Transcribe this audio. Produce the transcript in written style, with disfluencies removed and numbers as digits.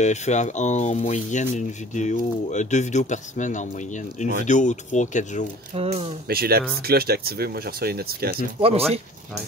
Je fais en moyenne une vidéo, deux vidéos par semaine en moyenne. Une vidéo aux 3-4 jours. Mais j'ai la petite cloche d'activer, moi je reçois les notifications. Ouais, moi aussi.